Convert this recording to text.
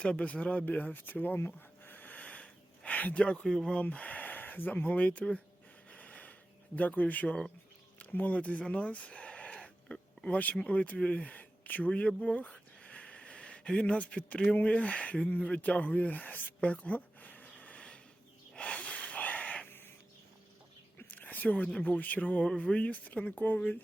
Вся Бессарабія в цілому. Дякую вам за молитви. Дякую, що молитесь за нас. Ваші молитви чує Бог. Він нас підтримує, Він витягує з пекла. Сьогодні був черговий виїзд ранковий.